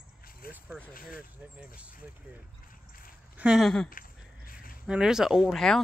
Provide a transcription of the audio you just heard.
This person here, his nickname is Slickhead. And there's an old house.